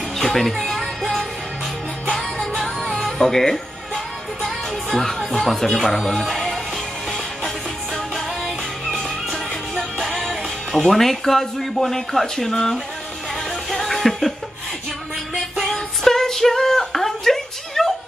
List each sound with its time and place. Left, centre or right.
0.2 s music: centre
5.3 s speech: centre
7.1 s music: centre
9.9 s speech: centre
13.7 s music: centre
15.6 s a sound: centre